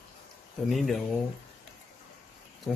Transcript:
ตัวนี้เดี๋ยว